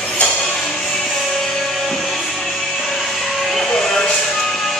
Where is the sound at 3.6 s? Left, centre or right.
Centre.